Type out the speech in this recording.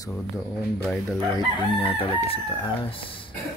So doon, bridal white din nga talaga sa taas.